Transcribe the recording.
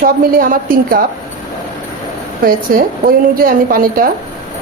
সব মিলিয়ে আমার 3 কাপ হয়েছে। ওই অনুযায়ী আমি পানিটা